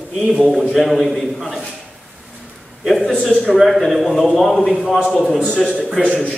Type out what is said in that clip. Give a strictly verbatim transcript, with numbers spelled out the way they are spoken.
Evil will generally be punished. If this is correct, then it will no longer be possible to insist that Christians